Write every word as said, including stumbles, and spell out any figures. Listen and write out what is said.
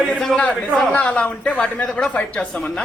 నిజంగా నిజంగా అలా ఉంటే వాటి మీద కూడా ఫైట్ చేస్తామన్నా.